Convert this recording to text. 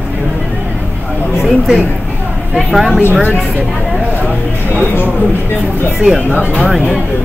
Same thing. They finally merged it. You can see I'm not lying.